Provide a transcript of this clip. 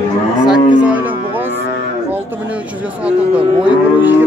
8 oylik bo'g'oz 6 million 300 ga sotildi. Bo'yi 120.